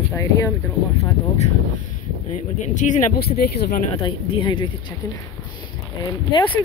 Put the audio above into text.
Diarrhea, we do not want fat dogs. Right, we're getting cheesy nibbles today because I've run out of dehydrated chicken. Nelson.